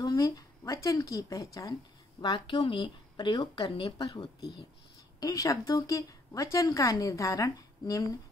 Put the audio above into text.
में वचन की पहचान वाक्यों में प्रयोग करने पर होती है। इन शब्दों के वचन का निर्धारण निम्न।